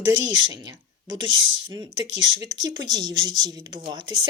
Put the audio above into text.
Буде рішення. Будуть такі швидкі події в житті відбуватися.